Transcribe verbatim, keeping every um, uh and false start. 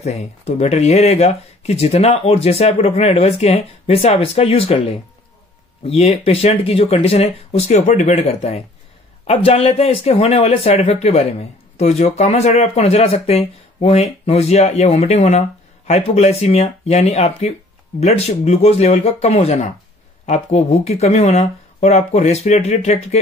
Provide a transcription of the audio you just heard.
हैं। तो बेटर यह रहेगा कि जितना और जैसा आपके डॉक्टर ने एडवाइस किया है वैसा आप इसका यूज कर लें। ये पेशेंट की जो कंडीशन है उसके ऊपर डिपेंड करता है। अब जान लेते हैं इसके होने वाले साइड इफेक्ट के बारे में। तो जो common side effect आपको नजर आ सकते हैं वो है नोजिया या वोमिटिंग होना, हाइपोग्लाइसीमिया यानी आपकी blood glucose level का कम हो जाना, आपको भूख की कमी होना और आपको रेस्पिरेटरी ट्रैक्ट के।